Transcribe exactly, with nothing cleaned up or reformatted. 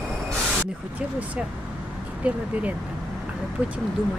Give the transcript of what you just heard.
І не хотілося йти лабіринтами, але потім думаю.